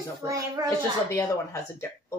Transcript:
No flavor. It's just that the other one has a